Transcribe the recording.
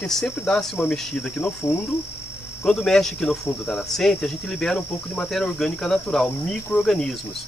Sempre dá-se uma mexida aqui no fundo. Quando mexe aqui no fundo da nascente, a gente libera um pouco de matéria orgânica natural, micro-organismos.